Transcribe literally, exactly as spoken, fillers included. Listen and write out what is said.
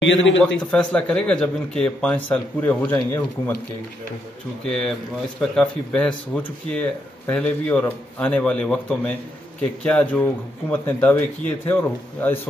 नहीं मिलती। वक्त फैसला करेगा जब इनके पाँच साल पूरे हो जाएंगे हुकूमत के, चूँकि इस पर काफ़ी बहस हो चुकी है पहले भी और अब आने वाले वक्तों में कि क्या जो हुकूमत ने दावे किए थे और इस।